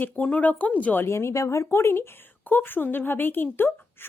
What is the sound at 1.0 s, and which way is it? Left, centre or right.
Speech, left.